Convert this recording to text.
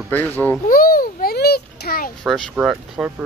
Basil. Ooh, let me try. Fresh cracked pepper.